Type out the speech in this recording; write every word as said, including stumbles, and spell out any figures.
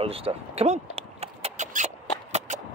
Other stuff. Come on.